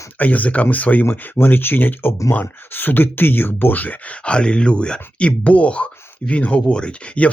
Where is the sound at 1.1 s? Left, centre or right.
Left.